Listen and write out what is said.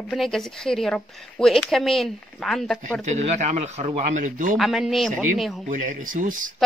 ربنا يجازيك خير يا رب. وإيه كمان عندك برضو؟ انت دلوقتي عمل الخروب وعمل الدوم عملناهم، سليم، قلناهم. والعرقسوس.